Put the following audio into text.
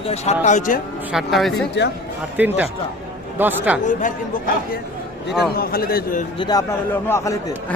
7টা হয়েছে। 7টা হয়েছে। আর 3টা 10টা। ওই ভাই কিনবো কালকে, যেটা নোয়াখালীতে, যেটা আপনার হলো নোয়াখালীতে।